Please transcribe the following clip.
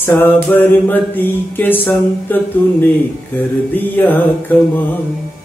साबरमती के संत तूने कर दिया कमाल।